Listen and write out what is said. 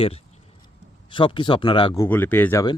সব কিছু আপনারা গুগলে পেয়ে যাবেন।